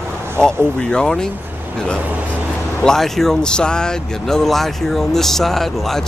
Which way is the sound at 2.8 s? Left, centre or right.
Centre.